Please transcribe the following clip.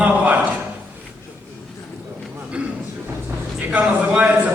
Партія, яка називається.